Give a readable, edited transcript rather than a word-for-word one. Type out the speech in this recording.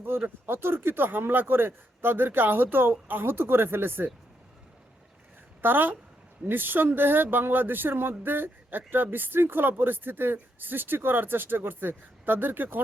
অতর্কিত হামলা করে তাদেরকে আহত আহত করে ফেলেছে। তারা নিঃসন্দেহে বাংলাদেশের মধ্যে একটা বিশৃঙ্খলা পরিস্থিতি সৃষ্টি করার চেষ্টা করছে। তাদেরকে।